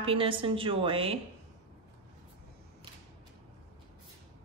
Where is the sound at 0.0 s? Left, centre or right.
Centre.